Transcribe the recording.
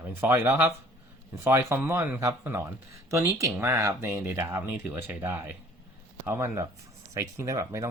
เป็นฟอยล์อีกแล้วครับ เป็น foil common ครับหนอน ตัวนี้เก่งมากครับใน draft นี่ถือว่าใช้ได้ เพราะมันแบบ cycling ได้แบบไม่ต้อง